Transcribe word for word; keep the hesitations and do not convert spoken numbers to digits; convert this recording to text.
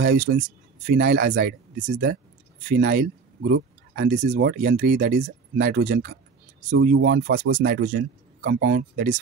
Have, students, phenyl azide. This is the phenyl group and this is what N three, that is nitrogen. So you want phosphorus nitrogen compound, that is.